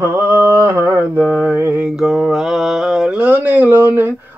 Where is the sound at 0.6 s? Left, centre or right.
Right.